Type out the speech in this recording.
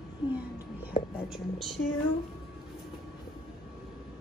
And we have bedroom 2.